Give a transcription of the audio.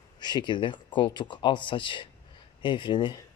Bu şekilde koltuk alt saç el freni.